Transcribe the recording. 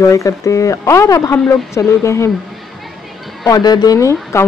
करते हैं। और अब हम लोग चले गए हैं ऑर्डर देने।